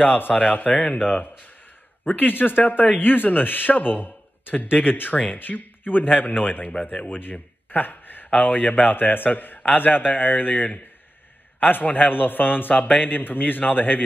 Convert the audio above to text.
Job site out there, and Ricky's just out there using a shovel to dig a trench. You wouldn't happen to know anything about that, would you? Oh, yeah, about that. So I was out there earlier, and I just wanted to have a little fun, so I banned him from using all the heavy